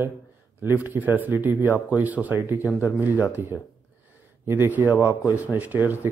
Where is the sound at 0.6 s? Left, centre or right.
Right.